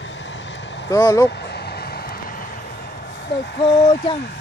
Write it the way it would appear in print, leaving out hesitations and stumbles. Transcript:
តលោក ដូចគោចឹង។